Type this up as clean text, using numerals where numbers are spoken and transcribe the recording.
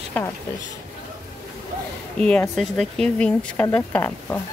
Capas. E essas daqui, 20 cada capa.